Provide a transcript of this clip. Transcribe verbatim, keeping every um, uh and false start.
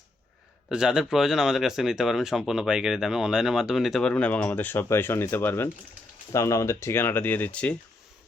তো যাদের প্রয়োজন আমাদের কাছ থেকে নিতে পারবেন সম্পূর্ণ পাইকারি দামে, অনলাইনের মাধ্যমে নিতে পারবেন এবং আমাদের শপে এসেও নিতে পারবেন। তো আমরা আমাদের ঠিকানাটা দিয়ে দিচ্ছি।